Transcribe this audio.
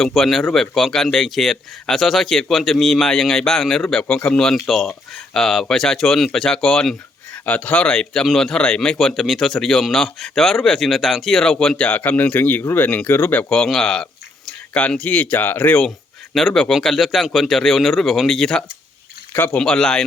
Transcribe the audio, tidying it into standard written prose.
สมควรในรูปแบบของการแบ่งเขตสสเขตควรจะมีมายังไงบ้างในรูปแบบของคำนวณต่อ ประชาชนประชากร เท่าไหร่จำนวนเท่าไหร่ไม่ควรจะมีทศนิยมเนาะแต่ว่ารูปแบบสิ่งต่างๆ ที่เราควรจะคำนึงถึงอีกรูปแบบหนึ่งคือรูปแบบของ การที่จะเร็วในรูปแบบของการเลือกตั้งควรจะเร็วในรูปแบบของดิจิทัล ครับผมออนไลน์